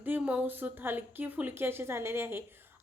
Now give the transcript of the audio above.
अगदी मऊसूत हलकी फुलकी अशी झालेली आहे.